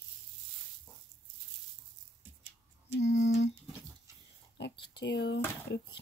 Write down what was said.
X2,